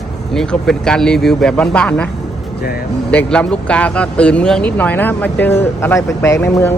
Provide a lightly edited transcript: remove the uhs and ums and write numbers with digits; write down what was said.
นี่ก็เป็นการรีวิวแบบบ้านๆนะ ใช่ครับ เด็กลำลูกกาก็ตื่นเมืองนิดหน่อยนะ มาเจออะไรแปลกๆในเมือง